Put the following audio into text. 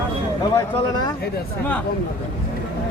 ভাই চলে না।